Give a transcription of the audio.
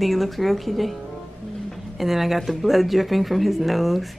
Think it looks real, KJ? And then I got the blood dripping from his nose.